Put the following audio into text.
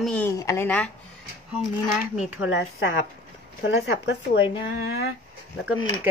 มีอะไรนะ ห้องนี้นะ มีโทรศัพท์ โทรศัพท์ก็สวยนะ แล้วก็มีกระ